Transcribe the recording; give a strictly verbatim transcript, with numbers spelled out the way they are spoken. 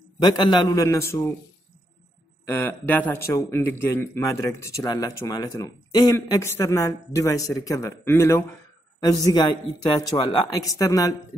በቀላሉ ለነሱ data ቸው እንዲገኝ ማድረግ ትችላላችሁ ማለት ነው። ይህም external device recover የሚለው እዚህ ጋር ይታያችኋል። External.